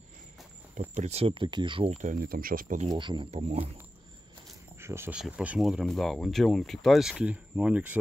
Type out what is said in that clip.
Под прицеп такие желтые, они там сейчас подложены, по-моему. Сейчас, если посмотрим, да, вон те он китайский, но они,